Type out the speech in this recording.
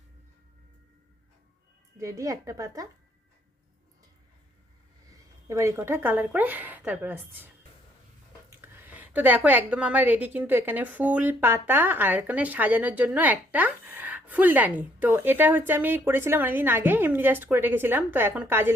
Ready একটা পাতা। এবার এই কটা কালার করে তারপর আসছি। তো দেখো একদম আমার রেডি কিন্তু এখানে ফুল পাতা আর এখানে সাজানোর জন্য একটা ফুলদানি। তো এটা হচ্ছে আমি করেছিলাম অনেকদিন আগে, এমনি জাস্ট করে রেখেছিলাম, তো এখন কাজে।